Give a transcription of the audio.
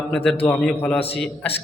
আপনাদের তো আমিও ভালো আছি। আজকে।